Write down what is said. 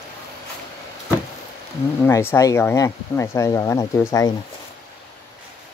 Cái này xay rồi ha, cái này xay rồi, cái này chưa xay nè.